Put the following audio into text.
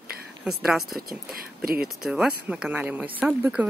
Здравствуйте! Приветствую вас на канале Мой сад Быкова.